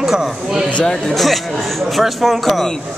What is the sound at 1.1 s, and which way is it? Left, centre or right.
Speech, centre.